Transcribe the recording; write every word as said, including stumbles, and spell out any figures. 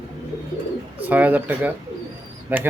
ছয় হাজার টাকা। দেখেন।